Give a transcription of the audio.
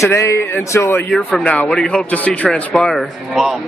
Today until a year from now, what do you hope to see transpire? Well,